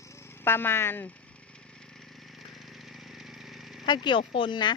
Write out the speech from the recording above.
ประมาณ ถ้าเกี่ยวคนนะ